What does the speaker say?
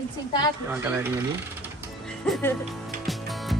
Sentar. Tem uma galerinha ali.